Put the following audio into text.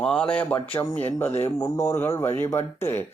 மகாலயபட்சம் என்பது முன்னோர்கள் வழிபட்டு